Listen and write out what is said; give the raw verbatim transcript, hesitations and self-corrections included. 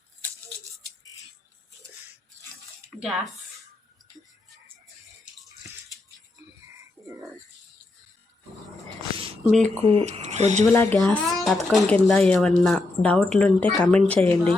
Gas. మీకు ఉజ్వల gas పథకం కింద ఏమన్నా డౌట్లు ఉంటే కమెంట్ చేయండి.